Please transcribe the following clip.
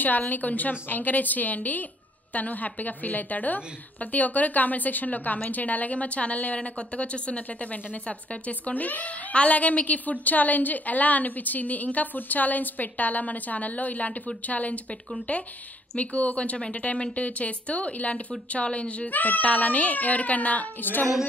విశాల్ని కొంచెం ఎంకరేజ్ చేయండి, తను హ్యాపీగా ఫీల్ అవుతాడు. ప్రతి ఒక్కరు కామెంట్ సెక్షన్లో కామెంట్ చేయండి. అలాగే మా ఛానల్ని ఎవరైనా కొత్తగా చూస్తున్నట్లయితే వెంటనే సబ్స్క్రైబ్ చేసుకోండి. అలాగే మీకు ఈ ఫుడ్ ఛాలెంజ్ ఎలా అనిపించింది, ఇంకా ఫుడ్ ఛాలెంజ్ పెట్టాలా మన ఛానల్లో, ఇలాంటి ఫుడ్ ఛాలెంజ్ పెట్టుకుంటే మీకు కొంచెం ఎంటర్టైన్మెంట్ చేస్తూ ఇలాంటి ఫుడ్ ఛాలెంజ్ పెట్టాలని ఎవరికన్నా ఇష్టం.